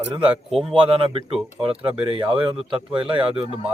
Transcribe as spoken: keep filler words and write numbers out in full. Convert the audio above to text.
ಅದರಿಂದ ಕೋಮುವಾದನ ಬಿಟ್ಟು ಅವ್ರ ಹತ್ರ ಬೇರೆ ಯಾವುದೇ ಒಂದು ತತ್ವ ಇಲ್ಲ, ಯಾವುದೇ ಒಂದು.